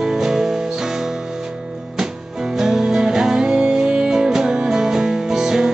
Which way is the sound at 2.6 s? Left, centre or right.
Centre.